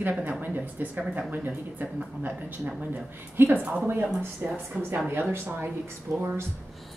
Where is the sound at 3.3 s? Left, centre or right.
Right.